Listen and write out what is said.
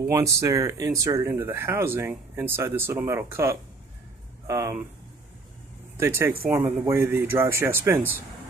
Once they're inserted into the housing inside this little metal cup, they take form of the way the drive shaft spins.